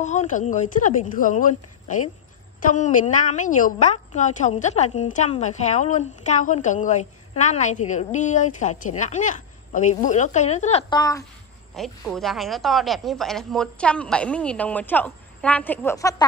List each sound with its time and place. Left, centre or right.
0.0 s a woman's voice: left
11.7 s a woman's voice: centre